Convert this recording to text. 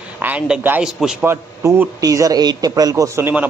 And guys, Pushpa 2 teaser 8 ఏప్రిల్కి వస్తుంది. మన.